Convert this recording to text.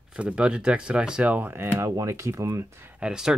for the budget decks that I sell, and I want to keep them at a certain